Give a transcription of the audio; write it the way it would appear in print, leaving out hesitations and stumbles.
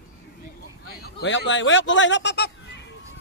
Way up lane, way up the lane, up, up, up.